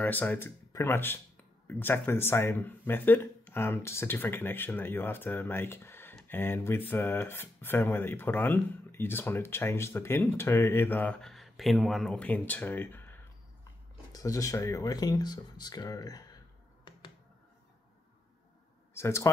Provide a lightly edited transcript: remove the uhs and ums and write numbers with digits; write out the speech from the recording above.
So it's pretty much exactly the same method, just a different connection that you'll have to make. And with the firmware that you put on, you just want to change the pin to either pin 1 or pin 2. So I'll just show you it working. So let's go. So it's quite